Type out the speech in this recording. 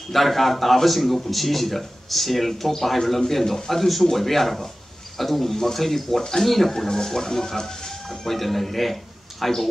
ꯗꯔꯀꯥꯔ ꯇꯥꯕꯁꯤꯡꯗꯣ ꯄꯨꯟꯁꯤꯁꯤꯗ ꯁꯦꯜ ꯊꯣꯛꯄ ꯍꯥꯏꯕ ꯂꯝꯕꯦꯟꯗꯣ ꯑꯗꯨꯁꯨ ꯑꯣꯏꯕ ꯌꯥꯔꯕ ꯑꯗꯨꯒꯨꯝꯕ ꯃꯈꯜꯒꯤ ꯄꯣꯠ ꯑꯅꯤꯅ ꯄꯨꯜꯂꯕ ꯄꯣꯠ ꯑꯃꯈꯛ ꯑꯩꯈꯣꯏꯗ ꯂꯩꯔꯦ ꯍꯥꯏꯕ꯫